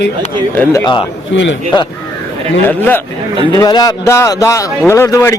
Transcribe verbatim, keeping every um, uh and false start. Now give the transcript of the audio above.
എന്ത് ആ എന്താ എന്ത് വില? ഇതാ ഇതാ നിങ്ങളടുത്ത് മേടിക്കാം.